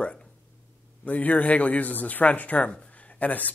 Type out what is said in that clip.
Now you hear Hegel uses this French term, an